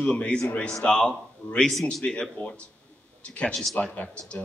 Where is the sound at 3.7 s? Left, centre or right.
Left.